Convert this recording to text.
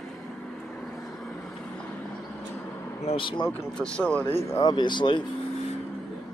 No smoking facility, obviously.